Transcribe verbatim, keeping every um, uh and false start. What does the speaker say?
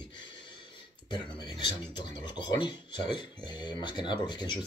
Pero no me vengas a mí tocando los cojones, ¿sabes? Eh, más que nada porque es que ensucia.